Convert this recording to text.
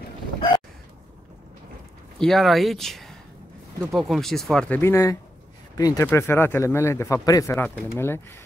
Iar aici, după cum știți foarte bine, printre preferatele mele, de fapt preferatele mele,